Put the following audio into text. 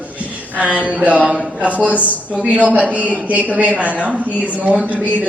And of course, Tovino பற்றி கேட்கவே வேணாம். He is known to be the